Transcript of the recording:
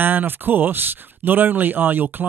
And of course, not only are your clients